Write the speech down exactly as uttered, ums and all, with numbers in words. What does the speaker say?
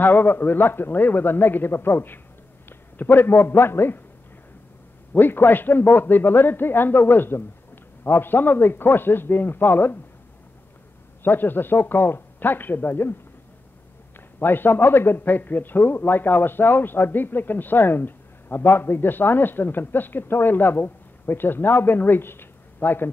However reluctantly, with a negative approach. To put it more bluntly, we question both the validity and the wisdom of some of the courses being followed, such as the so-called tax rebellion, by some other good patriots who, like ourselves, are deeply concerned about the dishonest and confiscatory level which has now been reached by